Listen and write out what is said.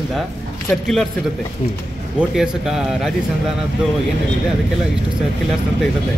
Circulars ಇರುತ್ತೆ. OTS ರಾಜಿ ಸಂಧಾನದ್ದು ಏನಿದೆ ಅದಕ್ಕೆಲ್ಲ ಇಷ್ಟು ಸರ್ಕ್ಯುಲರ್ಸ್ ಅಂತ ಇರುತ್ತೆ.